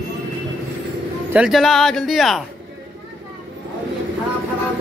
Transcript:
चल चला आ जल्दी आ।